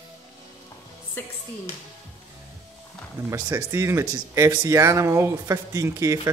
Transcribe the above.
16. Number 16, which is FC Animal, 15k,